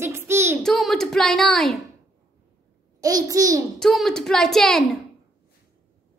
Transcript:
16. 2 multiply 9. 18. 2 multiply 10.